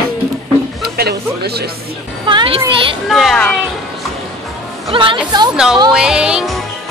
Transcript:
But it was delicious. Can you see it? Yeah. It's snowing.